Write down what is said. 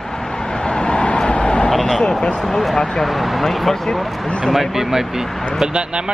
I don't know. Is this a festival? Actually, I don't know. The night market? It might be, it might be. But that night